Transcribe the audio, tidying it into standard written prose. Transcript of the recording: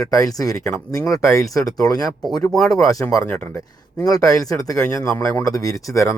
Tiles വിരിക്കണം. നിങ്ങൾ tiles എടുത്തോളൂ. ഞാൻ ഒരുപാട് പ്രാവശ്യം പറഞ്ഞിട്ടുണ്ട്, നിങ്ങൾ ടൈൽസ് എടുത്തു കഴിഞ്ഞാൽ നമ്മളെ കൊണ്ടത് വിരിച്ച് തരാൻ.